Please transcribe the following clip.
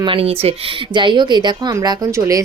মানিয়েছে। যাই হোক, এই দেখো আমরা এখন চলে।